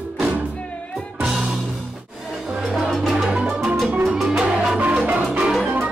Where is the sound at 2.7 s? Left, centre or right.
Centre.